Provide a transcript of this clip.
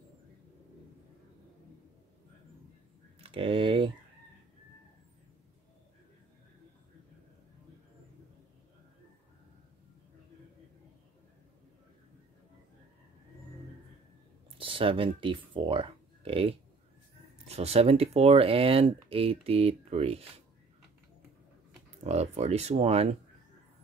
Okay. 74. Okay. So 74 and 83. Well, for this one,